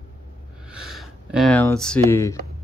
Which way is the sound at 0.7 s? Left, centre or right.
Centre.